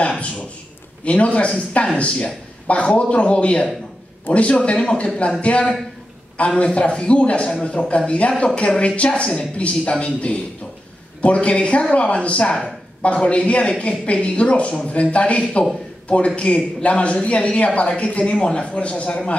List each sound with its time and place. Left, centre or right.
0.0 s a sound: left
1.0 s a man's voice: left
6.3 s a man's voice: left
12.4 s a woman's voice: centre
13.0 s a man's voice: left